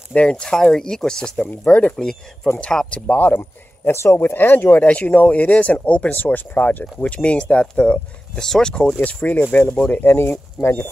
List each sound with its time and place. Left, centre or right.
0.1 s speech: centre
1.5 s speech: left
2.0 s speech: centre
3.2 s speech: left
3.9 s speech: left
4.8 s speech: left; by 8.8 s centre
9.0 s speech: left
9.9 s speech: left